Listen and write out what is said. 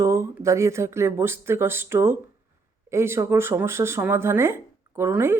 দাঁড়িয়ে থাকলে বসতে কষ্ট, এই সকল সমস্যার সমাধানে করুন এই।